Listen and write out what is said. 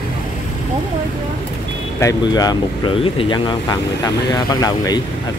Đây 11:30 thì dân văn phòng người ta mới bắt đầu nghỉ.